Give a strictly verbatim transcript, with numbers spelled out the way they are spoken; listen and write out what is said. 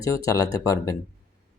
চালাতে পারবেন।